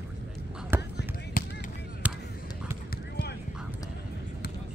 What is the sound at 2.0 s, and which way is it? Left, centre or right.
Basketball bounce, centre.